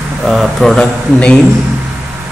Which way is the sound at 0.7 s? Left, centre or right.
Centre.